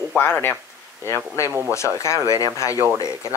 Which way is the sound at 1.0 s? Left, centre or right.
Left.